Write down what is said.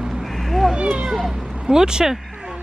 Лучше?